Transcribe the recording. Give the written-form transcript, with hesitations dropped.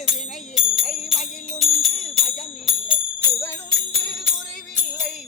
வினையில்லை, மயிலுண்டு பயமில்லை, புகழுண்டு குறைவில்லை.